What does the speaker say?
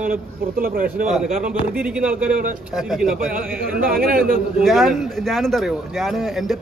പുറത്തുള്ള പ്രേക്ഷകർ പറയുന്നത്. കാരണം വെറുതെ ഇരിക്കുന്ന ആൾക്കാർ അവിടെ ഇരിക്കുന്നത്. അപ്പൊ എന്താ അങ്ങനെ? ഞാനെന്താ അറിയോ, ഞാൻ എന്റെ